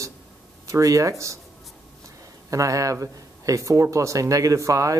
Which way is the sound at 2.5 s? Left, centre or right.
Right.